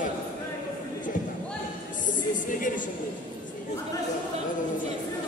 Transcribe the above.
С Снегиришем будет.